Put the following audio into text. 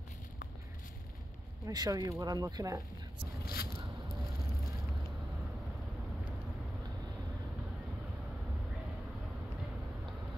Let me show you what I'm looking at.